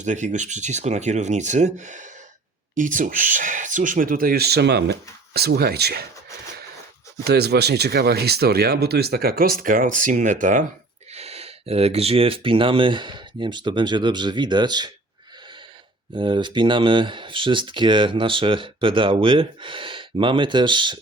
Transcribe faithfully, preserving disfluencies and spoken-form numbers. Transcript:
Do jakiegoś przycisku na kierownicy. I cóż, cóż my tutaj jeszcze mamy? Słuchajcie, to jest właśnie ciekawa historia, bo to jest taka kostka od Simneta, e, gdzie wpinamy, nie wiem, czy to będzie dobrze widać, e, wpinamy wszystkie nasze pedały. Mamy też